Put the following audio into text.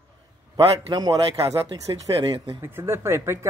Para namorar e casar tem que ser diferente, né? Tem que ser diferente.